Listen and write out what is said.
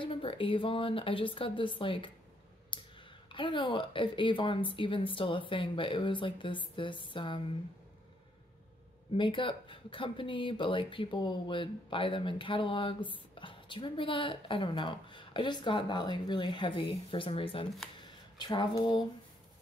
Remember Avon? I just got this, like, I don't know if Avon's even still a thing, but it was like this makeup company, but like people would buy them in catalogs. Do you remember that? I don't know. I just got that like really heavy for some reason. Travel.